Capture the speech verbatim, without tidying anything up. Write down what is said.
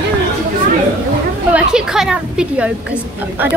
Oh, I keep cutting out the video because I don't.